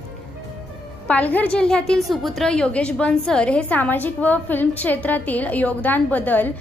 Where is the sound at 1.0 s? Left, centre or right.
Left.